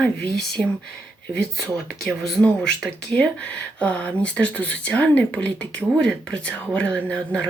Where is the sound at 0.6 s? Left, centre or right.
Centre.